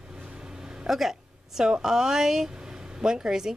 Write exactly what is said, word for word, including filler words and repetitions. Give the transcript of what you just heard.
Okay, so I went crazy.